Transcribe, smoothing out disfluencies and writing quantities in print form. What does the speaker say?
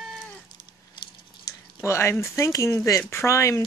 Well, I'm thinking that Prime